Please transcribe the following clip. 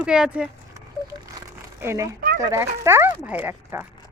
ঢুকে আছে। এনে তোর একটা, ভাইয়ের একটা।